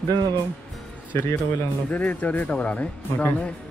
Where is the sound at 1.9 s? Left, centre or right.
Left.